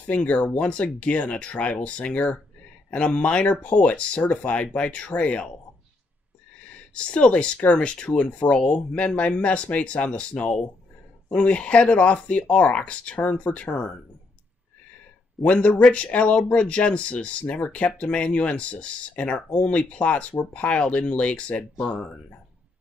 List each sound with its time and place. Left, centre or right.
0.0 s speech: left
6.9 s speech: left
15.4 s speech: left